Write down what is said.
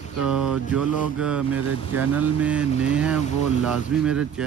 तो जो लोग मेरे चैनल में नए हैं वो लाजमी मेरे।